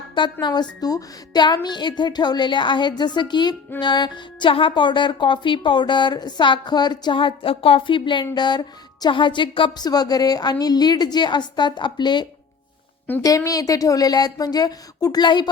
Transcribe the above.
लागतात ना वस्तू, त्या मी येथे ठेवलेल्या आहेत. जसं की चहा powder, coffee powder, साखर, चहा, कॉफी ब्लेंडर, चहाचे कप्स वगैरे आणि लीड जे असतात आपले, ते मी इथे ठेवलेले आहेत. म्हणजे कुठलाही.